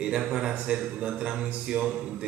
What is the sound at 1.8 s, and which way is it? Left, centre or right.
Speech, centre.